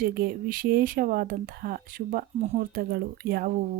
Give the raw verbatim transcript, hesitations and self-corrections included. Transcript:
ಪೂಜೆಗೆ ವಿಶೇಷವಾದಂತಹ ಶುಭ ಮುಹೂರ್ತಗಳು ಯಾವುವು?